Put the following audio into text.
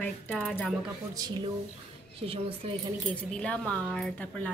কয়েকটা জামা কাপড় ছিল সে সমস্ত এখানে কেচে দিলাম। আর তারপর।